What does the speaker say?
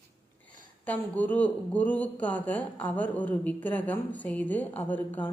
தம் குருவுக்காக அவர் ஒரு விக்கிரகம் செய்து அவருக்கு.